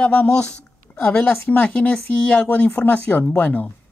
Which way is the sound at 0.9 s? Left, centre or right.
Left.